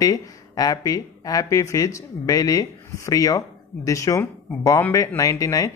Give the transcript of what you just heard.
Appy, Appy Fizz, Bailey, Frio, Dishoom, Bombay 99.